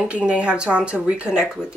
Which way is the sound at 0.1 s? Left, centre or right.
Right.